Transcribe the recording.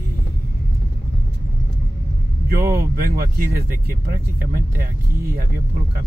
Yo vengo aquí desde que prácticamente aquí había puro